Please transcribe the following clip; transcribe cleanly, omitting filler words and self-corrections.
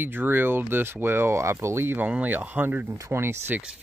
He drilled this well, I believe, only 126